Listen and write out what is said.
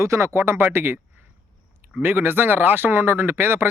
అడుగుతున్న కూటమి పార్టీకి, మీకు నిజంగా రాష్ట్రంలో ఉన్నటువంటి పేద